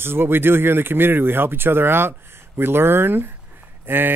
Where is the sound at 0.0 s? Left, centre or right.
Right.